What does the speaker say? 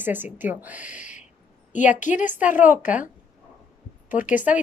Se sintió. Y aquí en esta roca, porque esta